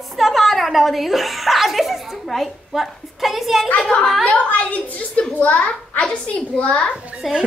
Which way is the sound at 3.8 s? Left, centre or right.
Centre.